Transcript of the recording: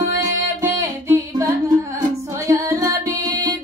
بیدی برم سایه لبی.